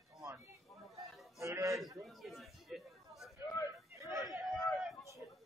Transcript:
Come on. Aiden.